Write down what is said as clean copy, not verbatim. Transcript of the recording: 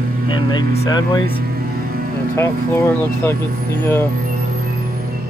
And maybe sideways. The top floor looks like it's the